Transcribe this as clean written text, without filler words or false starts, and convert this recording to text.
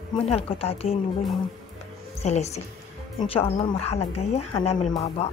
ومنها القطعتين وبينهم سلاسل. ان شاء الله المرحلة الجاية هنعمل مع بعض.